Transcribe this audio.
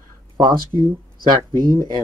Foscue, Zac Veen, and